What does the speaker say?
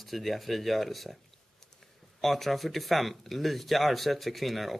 Tidiga frigörelse. 1845 lika arvsrätt för kvinnor och.